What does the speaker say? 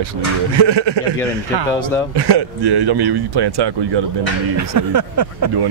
Actually, yeah. You have to get on your tiptoes, though? Yeah, I mean, when you playing tackle, you got to bend the knees, so you're doing